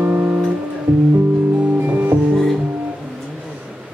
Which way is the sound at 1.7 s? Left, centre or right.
Right.